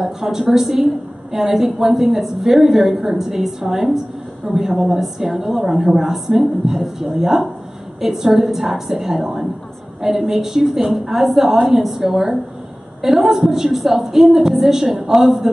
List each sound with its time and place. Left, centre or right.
0.0 s a woman's voice: centre